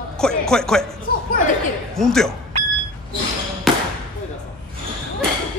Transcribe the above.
来い来い来い。そう、ほらできてる。本当よ。